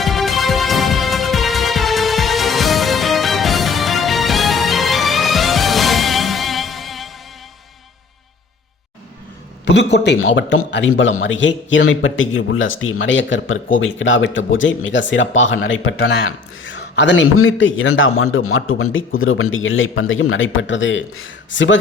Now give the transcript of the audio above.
புதுக்கோட்டை மாவட்டம் அரிம்பளம் அருகே கீரணிப்பட்டியில் உள்ள ஸ்ரீ மடையக்கருப்பர் கோவில் கிடாவெட்டு பூஜை மிக சிறப்பாக நடைபெற்றன. அதனை முன்னிட்டு இரண்டாம் ஆண்டு மாட்டு வண்டி குதிரை வண்டி எல்லை பந்தயம் நடைபெற்றது.